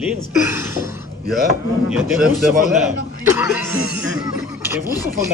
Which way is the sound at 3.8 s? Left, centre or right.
Left.